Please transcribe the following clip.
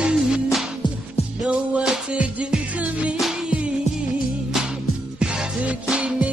Know what to do to me to keep me.